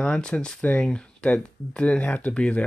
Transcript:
Nonsense thing that didn't have to be there.